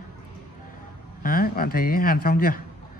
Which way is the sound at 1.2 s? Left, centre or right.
Left.